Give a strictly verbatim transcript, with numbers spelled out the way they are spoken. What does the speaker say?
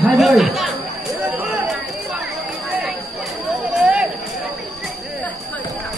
Hai mươi.